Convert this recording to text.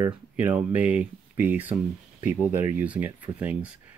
You know, may be some people that are using it for things.